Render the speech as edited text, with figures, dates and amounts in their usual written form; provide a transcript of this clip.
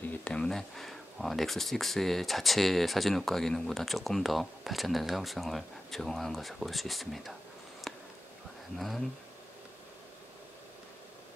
이기 때문에 넥서스 6의 자체 사진 녹화 기능보다 조금 더 발전된 사용성을 제공하는 것을 볼 수 있습니다. 이번에는.